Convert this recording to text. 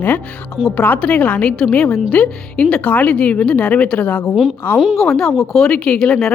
அவங்க பிரார்த்தனைகள் அனைத்துமே வந்து இந்த காளி தேவி வந்து நிறைவேற்றுறதாகவும், அவங்க வந்து அவங்க கோரிக்கைகளை.